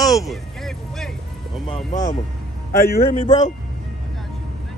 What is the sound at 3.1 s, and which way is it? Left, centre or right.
Speech, left.